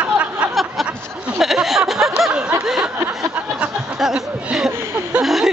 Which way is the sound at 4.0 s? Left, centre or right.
Centre.